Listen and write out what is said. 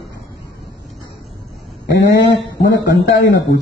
એણે મને કંટાળીને પૂછ્યું.